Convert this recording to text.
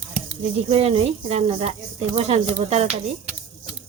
Ready করে নই, রান্নাটা বসান দেবো তাড়াতাড়ি।